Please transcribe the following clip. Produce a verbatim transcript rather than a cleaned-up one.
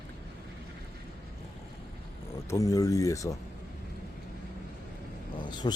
어, 동료를 위해서 어, 술.